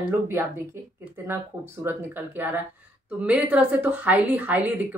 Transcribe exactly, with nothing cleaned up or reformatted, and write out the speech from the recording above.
Look भी आप देखिए कितना खूबसूरत निकल के आ रहा है। तो मेरी तरफ से तो हाईली हाईली।